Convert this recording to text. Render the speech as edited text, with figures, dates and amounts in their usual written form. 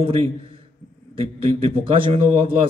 Да и покажеме на оваа власт.